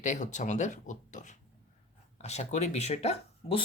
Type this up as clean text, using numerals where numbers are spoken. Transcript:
এটাই হচ্ছে আমাদের উত্তর। আশা করি বিষয়টা বুঝতে।